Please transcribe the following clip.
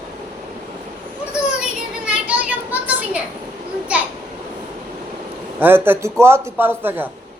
হ্যাঁ, তাই তুই ক, তুই পারস টাকা।